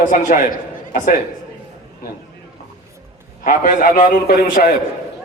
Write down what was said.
হাসান সাহেব আছে? হাফেজ আনোয়ারুল করিম সাহেব।